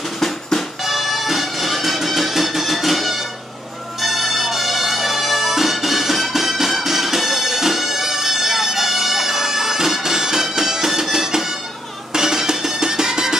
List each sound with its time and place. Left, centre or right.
0.2 s music: centre
0.8 s music: centre
4.0 s bagpipes: centre
12.1 s music: centre